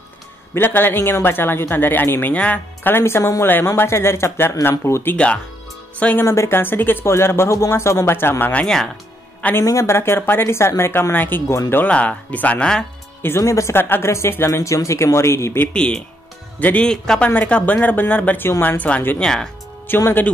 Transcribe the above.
Bila kalian ingin membaca lanjutan dari animenya, kalian bisa memulai membaca dari chapter 63. So ingin memberikan sedikit spoiler berhubungan soal membaca manganya. Animenya berakhir pada di saat mereka menaiki gondola. Di sana, Izumi bersikap agresif dan mencium Shikimori di pipi. Jadi, kapan mereka benar-benar berciuman selanjutnya? Ciuman kedua.